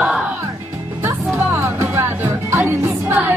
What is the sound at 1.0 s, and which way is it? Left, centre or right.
Music, right.